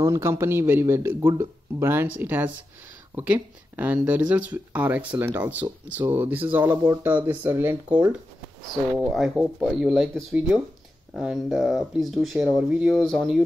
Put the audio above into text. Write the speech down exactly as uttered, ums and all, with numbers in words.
Known company, very, very good brands it has. Okay, and the results are excellent also. So this is all about uh, this Relent Cold. So I hope uh, you like this video, and uh, please do share our videos on YouTube.